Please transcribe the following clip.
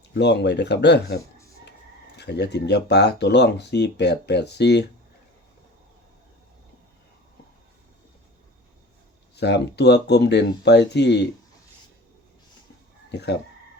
ล่องไว้นะครับเด้อครับ ขยะถิ่มยาปลาตัวร่อง4884 สามตัวกลมเด่นไปที่ นี่ครับ